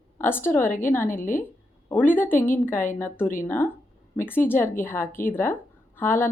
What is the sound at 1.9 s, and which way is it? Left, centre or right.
A woman's voice, centre.